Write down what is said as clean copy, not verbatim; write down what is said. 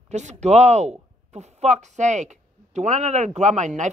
Just go. For fuck's sake. Do you want to grab my knife?